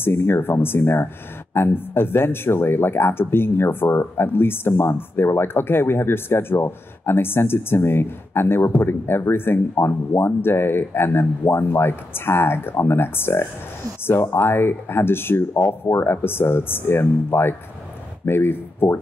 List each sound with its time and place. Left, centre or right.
0.0 s a man's voice: left